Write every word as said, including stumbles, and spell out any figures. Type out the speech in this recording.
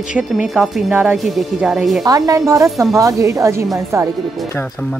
क्षेत्र में काफी नाराजगी देखी जा रही है। Are nine Bharat संभाग हेड अजीम अंसारी की रिपोर्ट। क्या संबंध?